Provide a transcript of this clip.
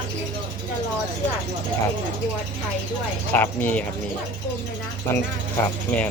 ที่จะรอเชือดมันเป็นเหมือนวัวไทยด้วย ครับมีครับมี อ้วนกลมเลยนะ มันครับแม่น